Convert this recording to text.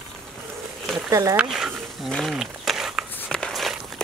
வத்தலை.